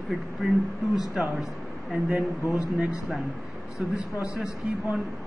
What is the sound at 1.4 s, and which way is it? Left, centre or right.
Speech, centre.